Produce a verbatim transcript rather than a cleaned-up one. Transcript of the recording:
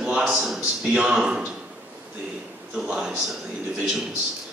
Blossoms beyond the, the lives of the individuals.